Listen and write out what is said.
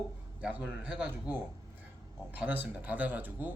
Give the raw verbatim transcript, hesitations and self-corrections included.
약을 해가지고 어, 받았습니다. 받아가지고.